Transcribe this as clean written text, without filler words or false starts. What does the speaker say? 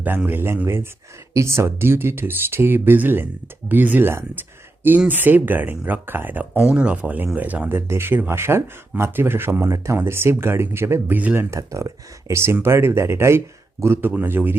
Bengali language, it's our duty to stay vigilant in safeguarding, রক্ষায়, the honour of our language, আমাদের দেশের ভাষার, মাতৃভাষার সম্মানার্থে আমাদের সেফ গার্ডিং হিসেবে ভিজিল্যান্ট থাকতে হবে। It's imperative that, এটাই গুরুত্বপূর্ণ যে উই